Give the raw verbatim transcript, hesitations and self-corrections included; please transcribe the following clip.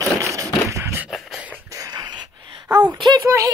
Oh, kids, we're here.